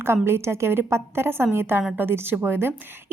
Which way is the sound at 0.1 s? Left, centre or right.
Right.